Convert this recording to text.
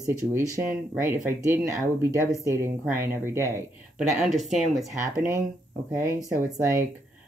Situation, right? If I didn't, I would be devastated and crying every day. But I understand what's happening, okay? So it's like,